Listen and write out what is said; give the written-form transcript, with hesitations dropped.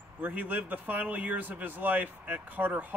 Where he lived the final years of his life at Carter Hall.